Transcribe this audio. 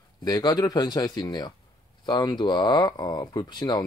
네 가지로 변신할 수 있네요. 사운드와 불빛이 나온.